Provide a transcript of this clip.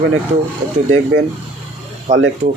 একটু একটু দেখবেন, পারলে একটু।